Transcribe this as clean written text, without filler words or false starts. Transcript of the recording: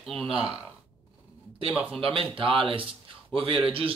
Un tema fondamentale, ovvero è giusto.